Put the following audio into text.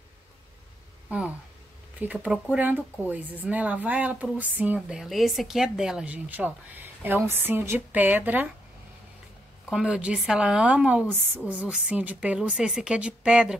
Ó, fica procurando coisas, né? Lá vai ela pro ursinho dela. Esse aqui é dela, gente, ó. É um ursinho de pedra. Como eu disse, ela ama os ursinhos de pelúcia. Esse aqui é de pedra.